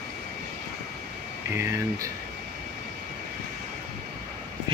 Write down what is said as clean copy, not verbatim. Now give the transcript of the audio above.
And